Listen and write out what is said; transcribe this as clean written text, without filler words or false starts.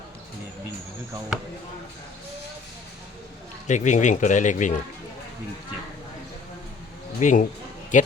เลขวิ่งก็คือเก่า เลขวิ่งวิ่งตัวใดเลขวิ่ง วิ่ง7 วิ่ง7